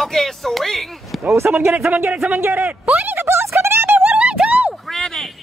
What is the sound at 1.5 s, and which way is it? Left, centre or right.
Speech, right.